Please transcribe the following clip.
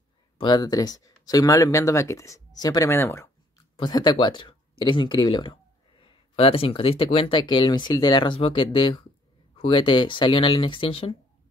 Postdata 3. Soy malo enviando paquetes. Siempre me demoro. Postdata 4. Eres increíble, bro. Postdata 5. ¿Te diste cuenta que el misil de la Rose Bucket de juguete salió en Alien Extinction?